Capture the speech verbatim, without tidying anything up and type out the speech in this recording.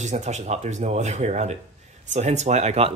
She's gonna touch the top. There's no other way around it. So hence why I got